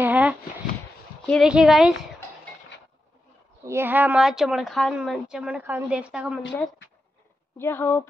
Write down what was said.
है। ये देखिए गाइस, ये है हमारा चमड़खान देवता का मंदिर। जय हो।